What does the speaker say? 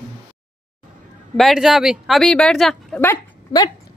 बैठ जा अभी, अभी बैठ जा, बैठ बैठ।